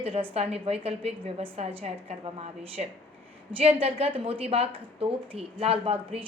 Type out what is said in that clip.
રસ્તાની વૈકલ્પિક વ્યવસ્થા જાહેર કરવામાં આવી છે, જે અંતર્ગત મોતીબાગ તોપથી લાલબાગ બ્રિજ.